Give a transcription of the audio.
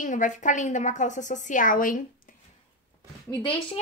Vai ficar linda uma calça social, hein? Me deixem